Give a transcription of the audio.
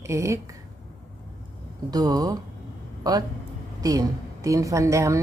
1, 2 और 3, 3 फंदे हमने।